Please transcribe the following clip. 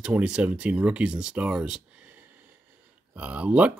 2017 Rookies and Stars. Luck.